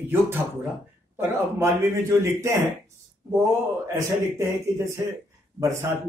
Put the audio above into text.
युग था पूरा। पर अब मालवी में जो लिखते हैं वो ऐसे लिखते हैं कि जैसे बरसात।